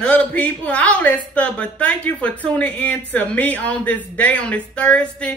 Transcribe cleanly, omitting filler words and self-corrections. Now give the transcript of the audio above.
Other people, all that stuff. But thank you for tuning in to me on this day, on this Thursday.